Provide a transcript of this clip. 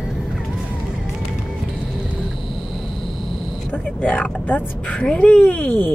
Look at that. That's pretty.